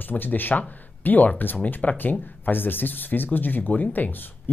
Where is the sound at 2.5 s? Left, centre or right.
Left.